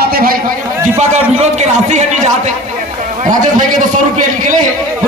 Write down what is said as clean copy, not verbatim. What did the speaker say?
भाई दीपक और विनोद के राशि है नहीं जाते, राजेश भाई के तो 100 रुपये निकले हैं।